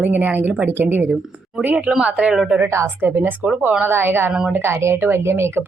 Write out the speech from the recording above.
ഇങ്ങനെയാണെങ്കിലും പഠിക്കേണ്ടി വരും. മുടി കെട്ടൽ മാത്രമേ ഉള്ളൂ കേട്ടോ ഒരു ടാസ്ക്. പിന്നെ സ്കൂളിൽ പോകണതായ കാരണം കൊണ്ട് കാര്യമായിട്ട് വലിയ മേക്കപ്പ്.